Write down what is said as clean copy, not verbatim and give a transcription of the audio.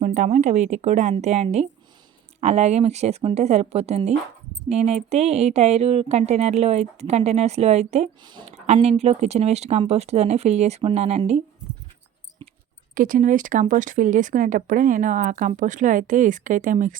చేసుకుంటాము. ఇంకా వీటికి కూడా అంతే అండి, అలాగే మిక్స్ చేసుకుంటే సరిపోతుంది. నేనైతే ఈ టైరు కంటైనర్స్లో అయితే అన్నింట్లో కిచెన్ వేస్ట్ కంపోస్ట్తోనే ఫిల్ చేసుకున్నానండి. Kitchen waste compost fill చేసుకునేటప్పుడే నేను ఆ కంపోస్ట్లో అయితే ఇసుక అయితే మిక్స్.